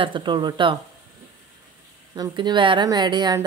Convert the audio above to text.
ചേർത്തിട്ടുള്ളൂ കേട്ടോ. നമുക്കിനി വേറെ ആഡ് ചെയ്യാണ്ട്.